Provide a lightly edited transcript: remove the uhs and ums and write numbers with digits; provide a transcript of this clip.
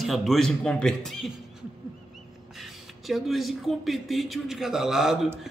Tinha dois incompetentes. Tinha dois incompetentes, um de cada lado.